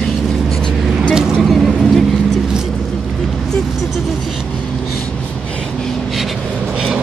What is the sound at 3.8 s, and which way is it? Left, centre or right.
Vehicle, centre.